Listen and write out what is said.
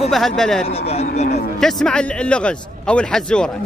بهالبلد. تسمع اللغز أو الحزوره.